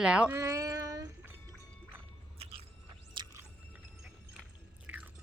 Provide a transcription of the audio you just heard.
แล้ว